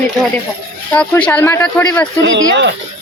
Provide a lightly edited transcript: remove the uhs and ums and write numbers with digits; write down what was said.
લીધો. દેખો, તો ખુશાલ માટે થોડી વસ્તુ લીધી હો.